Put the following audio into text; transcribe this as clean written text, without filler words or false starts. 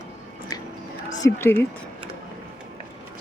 Всім привіт!